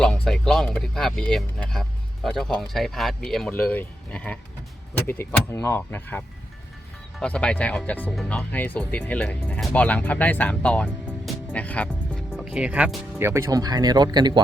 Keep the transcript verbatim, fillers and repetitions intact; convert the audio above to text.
กล่องใส่กล้องบันทึกภาพ บี เอ็ม นะครับก็เจ้าของใช้ part บี เอ็ม หมดเลยนะฮะ ไม่ไปติดกล้องข้างนอกนะครับ ก็สบายใจออกจากศูนย์เนาะให้ศูนย์ติดให้เลยนะฮะเบาะหลังพับได้ สาม ตอน นะครับ โอเคครับ เดี๋ยวไปชมภายในรถกันดีกว่า